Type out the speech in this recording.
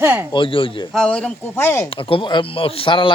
ওই যে ওই যে। হ্যাঁ, ওইরকম কোপায়। সারা।